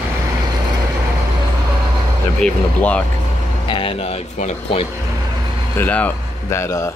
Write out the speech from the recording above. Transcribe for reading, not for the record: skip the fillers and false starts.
They're paving the block, and I just want to point it out that